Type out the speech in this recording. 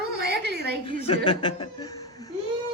રૂમમાં એકલી રાખી છે.